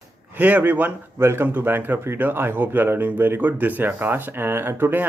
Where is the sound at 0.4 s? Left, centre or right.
Right.